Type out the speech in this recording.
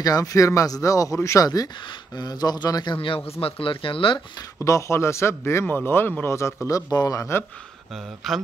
Akam fermasida oxiri ushladik. Zohidjon akamga ham xizmat qilar ekanlar. Xudo xolasa bemalol murojaat qilib, bog'lanib, qanday.